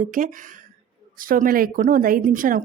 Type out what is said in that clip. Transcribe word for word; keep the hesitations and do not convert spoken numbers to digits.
ಅದಕ್ಕೆ ಸ್ಟವ್ ಮೇಲೆ ಇಟ್ಕೊಂಡು ಒಂದು ಐದು ನಿಮಿಷ ನಾವು.